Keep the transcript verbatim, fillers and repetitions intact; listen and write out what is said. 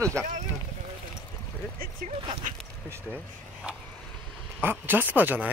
るじゃん。え、違うかな。見して。あ、ジャスパーじゃない？